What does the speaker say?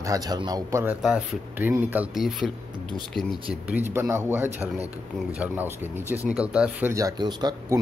आधा झरना ऊपर रहता है, फिर ट्रेन निकलती है, फिर उसके नीचे ब्रिज बना हुआ है, झरना उसके नीचे से निकलता है, फिर जाके उसका कुंड।